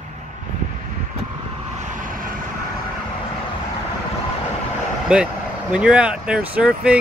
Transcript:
But when you're out there surfing